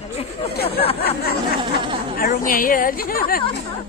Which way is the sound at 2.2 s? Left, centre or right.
Left.